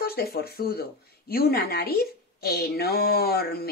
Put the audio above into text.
De forzudo y una nariz enorme.